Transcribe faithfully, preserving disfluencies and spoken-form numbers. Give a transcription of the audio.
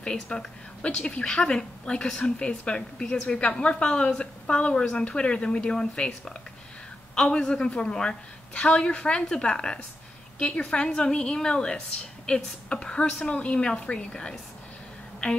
Facebook, which if you haven't, like us on Facebook, because we've got more follows, followers on Twitter than we do on Facebook. Always looking for more. Tell your friends about us. Get your friends on the email list. It's a personal email for you guys. I